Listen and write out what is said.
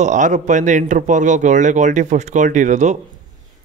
6 ರೂಪಾಯಿಂದ 8 ರೂಪಾಯಿವರೆಗೂ ಒಳ್ಳೆ quality, first quality ಇರೋದು.